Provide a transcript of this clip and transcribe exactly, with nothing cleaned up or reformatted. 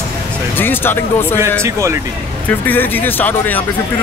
Jeans starting दो सौ है, अच्छी क्वालिटी। फिफ्टी से चीज़ें स्टार्ट हो रही है यहाँ पे, फिफ्टी।